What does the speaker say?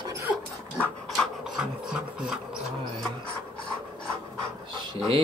I think that I